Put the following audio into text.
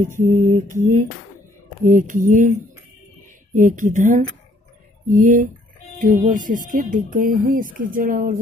देखिए एक ये, एक ये, एक इधर, ये ट्यूबर्स इसके दिख गए हैं। इसकी जड़ और।